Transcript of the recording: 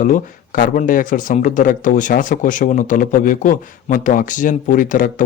Carbon dioxide ಸಮೃದ್ಧ ರಕ್ತವು ಶ್ವಾಸಕೋಶವನ್ನು ತಲುಪಬೇಕು ಮತ್ತು ಆಕ್ಸಿಜನ್ ಪೂರಿತ ರಕ್ತವು.